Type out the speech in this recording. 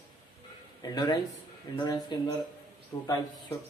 Endurance के अंदर two types.